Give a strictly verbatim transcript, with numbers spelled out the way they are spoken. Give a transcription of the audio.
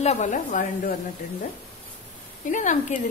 നല്ലപോലെ വഴണ്ട് വന്നിട്ടുണ്ട്. ഇനി നമുക്കിതിൽ